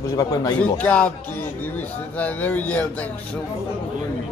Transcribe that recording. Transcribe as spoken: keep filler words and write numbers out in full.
Protože pak půjdeme na jídlo. Říkám ti, kdyby jsi tady neviděl, tak jsou.